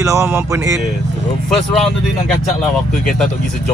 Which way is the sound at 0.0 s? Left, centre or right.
Centre.